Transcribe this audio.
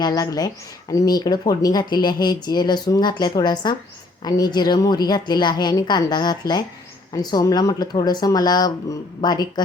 लागलं आहे. आणि मी इकडं फोडणी घातलेली आहे, जे लसूण घातला आहे थोडासा आणि जिरं मोहरी घातलेलं आहे आणि कांदा घातला आहे. आणि सोमला म्हटलं थोडंसं मला बारीक.